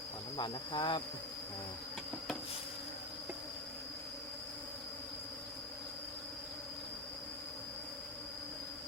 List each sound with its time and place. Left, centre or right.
0.3 s speech: left